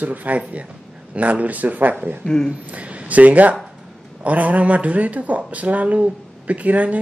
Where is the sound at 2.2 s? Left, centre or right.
Centre.